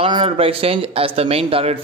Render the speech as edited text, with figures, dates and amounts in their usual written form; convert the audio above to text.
700 price range as the main target.